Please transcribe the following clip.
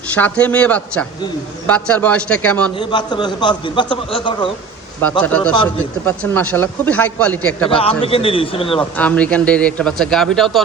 সাথে মেয়ে বাচ্চা। জি। বাচ্চার বয়সটা কেমন? এই বাচ্চা বয়সে 5 দিন। বাচ্চা দাঁড় করো। বাচ্চাটা দর্শক দেখতে পাচ্ছেন মাশাআল্লাহ, খুবই হাই কোয়ালিটি একটা বাচ্চা। আমেরিকান ডেইরি সিমেন্টের বাচ্চা। আমেরিকান ডেইরি একটা বাচ্চা। গাভীটাও তো।